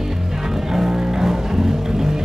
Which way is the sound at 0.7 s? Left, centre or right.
Centre.